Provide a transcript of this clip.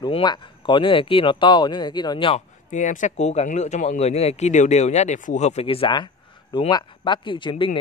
Đúng không ạ? Có những cái ki nó to, có những cái ki nó nhỏ. Nhưng em sẽ cố gắng lựa cho mọi người những cái ki đều đều nhá, để phù hợp với cái giá. Đúng không ạ? Bác cựu chiến binh này.